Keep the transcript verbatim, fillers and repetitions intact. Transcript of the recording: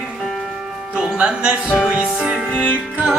또 만날 수 있을까?